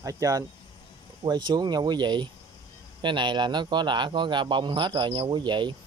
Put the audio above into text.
Ở trên quay xuống nha quý vị. Cái này là nó đã có ra bông hết rồi nha quý vị.